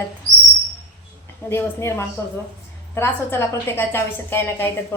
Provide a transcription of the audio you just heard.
देवच निर्माण करतो. तर असं चला, प्रत्येकाच्या आयुष्यात काही ना काही तर.